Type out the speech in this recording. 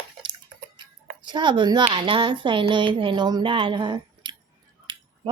ชอบหวานๆ นะคะ ใส่เนยใส่นมได้นะคะ